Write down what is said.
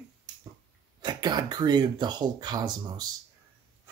That God created the whole cosmos.